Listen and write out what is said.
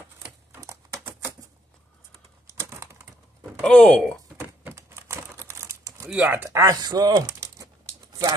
Oh, we got Astro.